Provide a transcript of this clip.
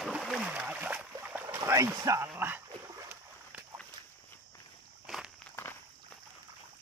Ai, salah.